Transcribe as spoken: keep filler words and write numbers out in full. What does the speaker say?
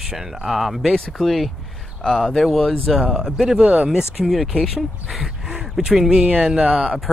Um, basically, uh, there was uh, a bit of a miscommunication between me and uh, a